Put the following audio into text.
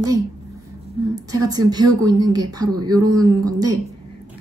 제가 지금 배우고 있는 게 바로 이런 건데.